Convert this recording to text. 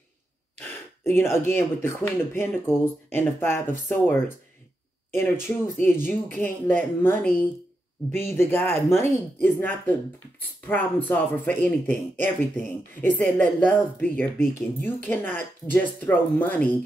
You know, again, with the Queen of Pentacles and the Five of Swords, inner truth is you can't let money be the guy. Money is not the problem solver for anything, everything. It said, let love be your beacon. You cannot just throw money.